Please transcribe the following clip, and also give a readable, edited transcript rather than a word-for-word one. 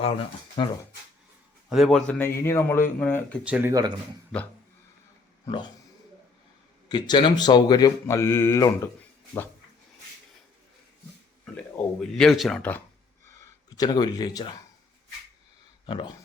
ആണ് കേട്ടോ. അതേപോലെ തന്നെ ഇനി നമ്മൾ ഇങ്ങനെ കിച്ചണിലേക്ക് കിടക്കണം. ഇതാ ഉണ്ടോ, കിച്ചനും സൗകര്യം നല്ല ഉണ്ട്. ഇതാ അല്ലേ? ഓ, വലിയ കിച്ചണാട്ടോ. കിച്ചണൊക്കെ വലിയ കിച്ചണാ കണ്ടോ.